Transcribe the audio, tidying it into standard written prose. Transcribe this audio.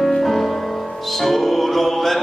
So don't let